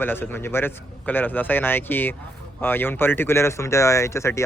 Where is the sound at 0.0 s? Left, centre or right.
Centre.